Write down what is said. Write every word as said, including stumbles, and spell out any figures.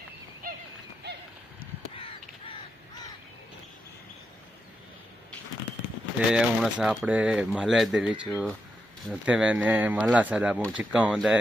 ते हुण असां अपने मोहल्ले दे विच उत्थे वैने, मोहल्ला साडा बहुत छिक्का होंदा है।